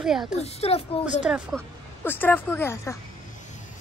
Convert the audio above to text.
गया था। उस तरफ को, उस तरफ को, उस तरफ को गया था।